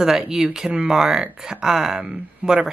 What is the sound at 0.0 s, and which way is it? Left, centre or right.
Speech, centre.